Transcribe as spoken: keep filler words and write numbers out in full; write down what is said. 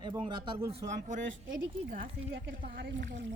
এবং Ratargul swamp forest. এটি কি গাছ? এই যে একের পাহাড়ের মতন।